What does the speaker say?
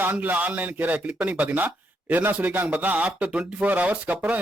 Online கேரை click பண்ணி பாத்தீங்கன்னா என்ன சொல்லிருக்காங்க பார்த்தா, ஆஃப்டர் 24 ஹவர்ஸ்க்கு அப்புறம்.